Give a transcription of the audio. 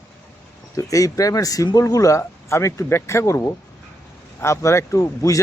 তো এই প্রেমের সিম্বলগুলা আমি একটু ব্যাখ্যা করব, আপনারা একটু বুঝে।